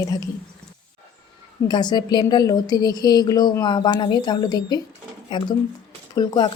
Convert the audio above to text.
থাকি। গ্যাসের ফ্লেমটা লোতে রেখে এগুলো বানাবে, তাহলে দেখবে একদম ফুলকো।